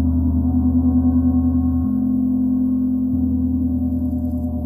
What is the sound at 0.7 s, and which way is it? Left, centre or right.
Gong, right.